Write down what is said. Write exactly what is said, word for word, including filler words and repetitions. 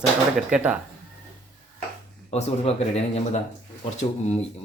അവിടെ കിടക്കട്ടാ. അപ്പോൾ സുഹൃത്തുക്കളൊക്കെ റെഡിയാണ്. ഞാൻ ഇതാ കുറച്ച്.